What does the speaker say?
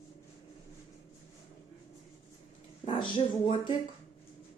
Наш животик.